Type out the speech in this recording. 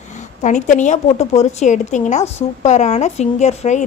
தனித்தனியாக போட்டு பொரித்து எடுத்திங்கன்னா சூப்பரான ஃபிங்கர் ஃப்ரை.